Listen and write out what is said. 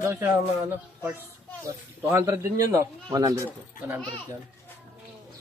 Daw siya mga ano, parts. 200 din yun, no? 100 po. 100 yan.